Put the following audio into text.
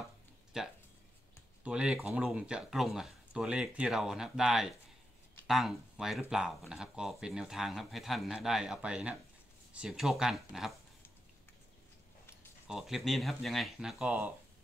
จะ ตัวเลขของลุงจะตรงตัวเลขที่เรานะครับได้ ตั้งไว้หรือเปล่านะครับ ก็เป็นแนวทางครับให้ท่านนะได้เอาไปนะ เสี่ยงโชคกันนะครับ ก็คลิปนี้นะครับยังไงนะก็